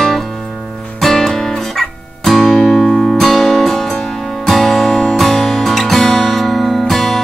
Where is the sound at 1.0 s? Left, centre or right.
Centre.